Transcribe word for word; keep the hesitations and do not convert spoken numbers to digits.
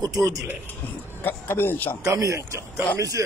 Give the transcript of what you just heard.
Ku tooi duli. Ka bɛ yɛn chaŋ. Ka mi yɛn chaŋ ka mi ʒiya.